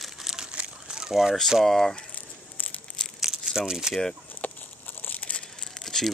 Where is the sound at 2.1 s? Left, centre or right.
Left.